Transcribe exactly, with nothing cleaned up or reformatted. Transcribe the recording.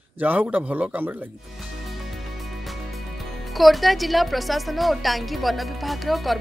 ଯାହା ହଉ, ଗୋଟେ ଭଲ କାମରେ ଲାଗିପାରିଛି। ଖୋର୍ଦ୍ଧା ଜିଲ୍ଲା ପ୍ରଶାସନ ଓ ଟାଙ୍ଗୀ ବନ ବିଭାଗର।